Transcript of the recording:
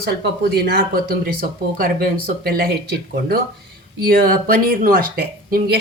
ಸ್ವಲ್ಪ ಪುದೀನ, ಕೊತ್ತಂಬರಿ ಸೊಪ್ಪು, ಕರಿಬೇವಿನ ಸೊಪ್ಪೆಲ್ಲ ಹೆಚ್ಚಿಟ್ಕೊಂಡು, ಈ ಪನ್ನೀರ್ನೂ ಅಷ್ಟೇ ನಿಮ್ಗೆ.